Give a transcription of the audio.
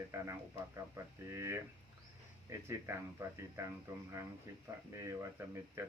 Petānaṃ upakappati. Icchitaṃ patthitaṃ tumhaṃ khippameva samijjhatu,